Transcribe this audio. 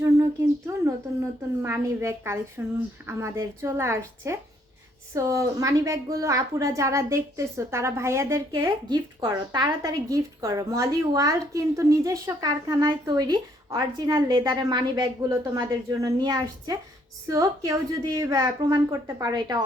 জন্য কিন্তু নতুন নতুন money bag collection আমাদের চলে আসছে। সো মানি ব্যাগগুলো আপুরা যারা দেখতেছো তারা ভাইয়াদেরকে গিফট করো, তাড়াতাড়ি গিফট করো। মলি ওয়ার্ল্ড কিন্তু নিজস্ব কারখানায় তৈরি অরিজিনাল লেদারের মানি ব্যাগগুলো তোমাদের জন্য নিয়ে আসছে। সো কেউ যদি প্রমাণ করতে পারো এটা।